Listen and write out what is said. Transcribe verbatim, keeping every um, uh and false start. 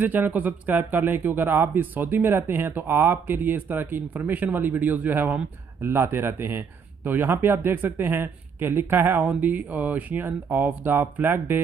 Channel को subscribe कर लें, क्योंकि अगर आप भी सऊदी में रहते हैं तो आपके लिए इस तरह की इन्फॉर्मेशन वाली वीडियोस जो है हम लाते रहते हैं। तो यहाँ पे आप देख सकते हैं कि लिखा है on the occasion of the Flag Day।